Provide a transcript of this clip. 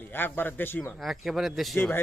একবারে দেশি মাল। একেবারে দেশি। যে ভাই।